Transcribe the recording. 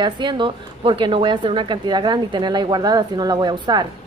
Haciendo, porque no voy a hacer una cantidad grande y tenerla ahí guardada si no la voy a usar.